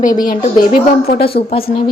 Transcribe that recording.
Baby అంటూ baby bump photos ఉపాసన.